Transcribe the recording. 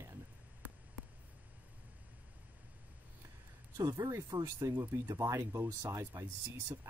So the very first thing would be dividing both sides by z sub